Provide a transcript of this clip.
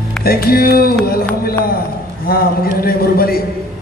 Thank you. Alhamdulillah. Ha, mungkin ada yang baru balik.